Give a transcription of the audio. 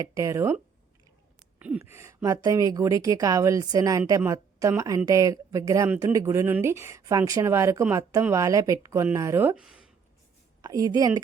కట్టారు. మొత్తం ఈ గుడికి కావలసిన అంటే మొత్తం అంటే విగ్రహం నుండి గుడి నుండి ఫంక్షన్ వరకు మొత్తం వాళ్ళే పెట్టుకున్నారు. ఇది.